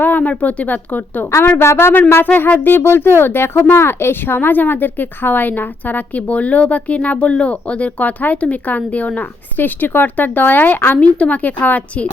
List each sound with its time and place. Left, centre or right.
0.0 s speech: left
1.5 s speech: left
2.2 s a sound: left
3.2 s speech: left